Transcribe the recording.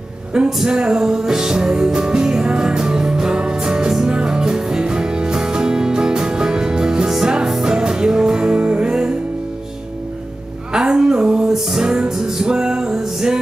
Until the shape behind your thoughts is not confused. 'Cause I felt your edge. I know the scent as well as